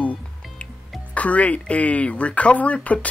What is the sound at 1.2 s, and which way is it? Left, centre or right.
Speech, left.